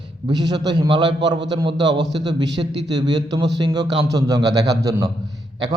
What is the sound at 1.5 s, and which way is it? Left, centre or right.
Speech, centre.